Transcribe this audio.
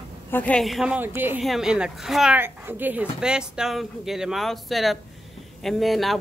Okay, I'm gonna get him in the car, get his vest on, get him all set up, and then I